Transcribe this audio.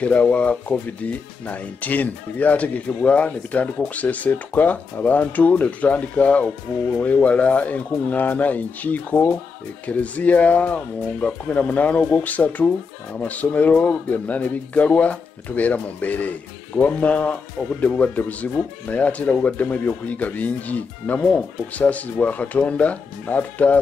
Wa COVID-19 ebyategekebwa ne bitandika okuseeseetuka, abantu ne tutandika okwewala enkuŋŋaana, enkiiko, ekereziya mu nga 18 ogwokusatu, amasomero byonna ne biggalwa, ne tubeera mu mbeera eyo. Gwamma obudde bubadde buzibu, naye ate era bubaddemu ebyokuyiga bingi. Namwo obusaasizi bwa Katonda n'atutaasa.